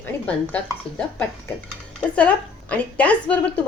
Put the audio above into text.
आणि बनतात सुद्धा पटकन. तर चला, आणि त्याचबरोबर तुम्हाला.